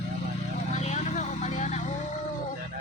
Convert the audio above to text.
ออกมาแล้วนะคะออกมาแล้วนะโอ้